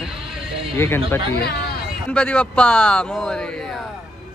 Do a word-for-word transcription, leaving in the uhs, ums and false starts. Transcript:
ये गणपति है, गणपति बप्पा मोरया।